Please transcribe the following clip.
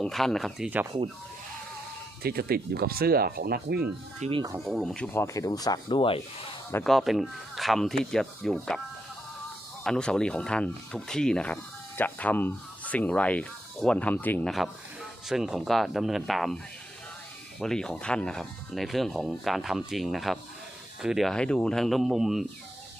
ของท่านนะครับที่จะพูด ที่จะติดอยู่กับเสื้อของนักวิ่งที่วิ่งของกรมหลวงชุมพรเขตอุดมศักดิ์ด้วย แล้วก็เป็นคำที่จะอยู่กับ อนุสาวรีย์ของท่านทุกที่นะครับ จะทำสิ่งไรควรทำจริงนะครับ ซึ่งผมก็ดำเนินตาม วลีของท่านนะครับ ในเรื่องของการทำจริงนะครับ คือเดี๋ยวให้ดูทางมุม